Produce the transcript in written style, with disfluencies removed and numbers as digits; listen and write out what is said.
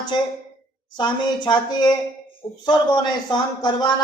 છે. સામી છાતીએ ઉપસર્ગોને સહન કરવાના.